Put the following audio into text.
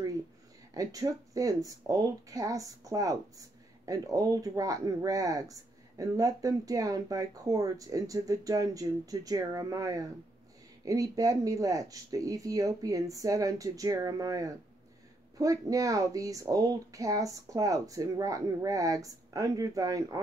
And took thence old cast clouts and old rotten rags, and let them down by cords into the dungeon to Jeremiah. And Ebedmelech the Ethiopian said unto Jeremiah, Put now these old cast clouts and rotten rags under thine